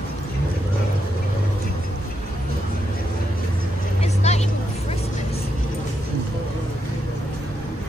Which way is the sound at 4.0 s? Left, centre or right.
Centre.